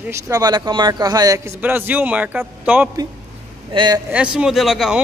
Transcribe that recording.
A gente trabalha com a marca Raex Brasil, marca top. Esse modelo H11,